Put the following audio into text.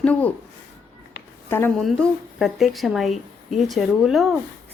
విష్ణువు తన ముందు ప్రత్యక్షమై ఈ చెరువులో.